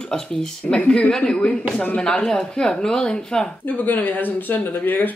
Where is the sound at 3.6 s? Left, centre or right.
Left.